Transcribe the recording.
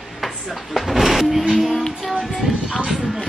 And also.